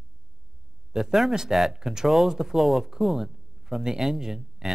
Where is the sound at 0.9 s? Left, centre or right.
Centre.